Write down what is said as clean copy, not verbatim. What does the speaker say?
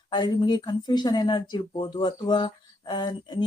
ಅಲ್ಲಿ ನಿಮಗೆ confusion energy ಇರ್ಬೋದು, ಅಥವಾ.